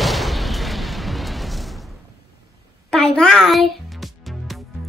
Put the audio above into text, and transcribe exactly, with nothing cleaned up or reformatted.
Bye-bye.